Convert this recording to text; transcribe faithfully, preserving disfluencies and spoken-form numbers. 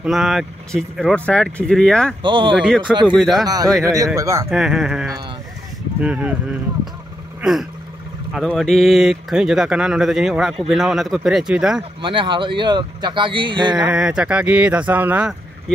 ओना road side Khijuria गाड़िया खो को अगुईदा। होय होय ᱦᱮᱸ ᱦᱮᱸ ᱦᱮᱸ हम्म हम्म हम्म। आदो अडी खई जगह कना नोडे दो जनी ओड़ाग को बेनाव ओना तेको पेरेज हचोयदा। माने इया चका गी। ᱦᱮᱸ ᱦᱮᱸ, चका गी धसावना।